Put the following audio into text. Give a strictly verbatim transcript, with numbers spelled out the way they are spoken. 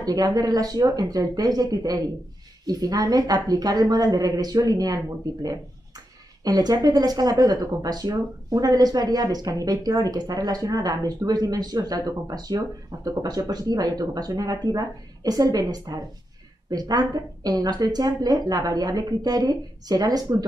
El grau de relació entre el temps i el criteri i, finalment, aplicar el model de regressió lineal múltiple. En l'exemple de l'escala breu d'autocompassió, una de les variables que a nivell teòric està relacionada amb les dues dimensions d'autocompassió, autocompassió positiva i autocompassió negativa, és el benestar. Per tant, en el nostre exemple, la variable criteri serà les puntuacions.